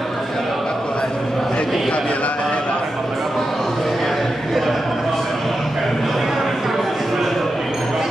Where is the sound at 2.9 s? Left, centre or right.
Centre.